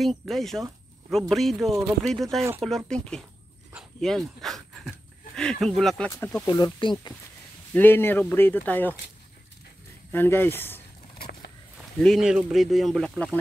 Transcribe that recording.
Pink guys, oh. Robredo, Robredo tayo, color pink eh. Yan. Yung bulaklak na to color pink. Leni Robredo tayo. Yan guys. Leni Robredo yung bulaklak na.